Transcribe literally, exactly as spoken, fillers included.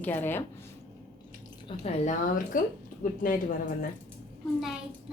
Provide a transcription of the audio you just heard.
എനിക്കറിയാം. അപ്പം എല്ലാവർക്കും ഗുഡ് നൈറ്റ് പറ പറഞ്ഞേ. Good night.